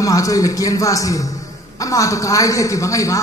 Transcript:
Ama chu ahileh canvas hi. Ama tawh ka idea kibang ahi vang,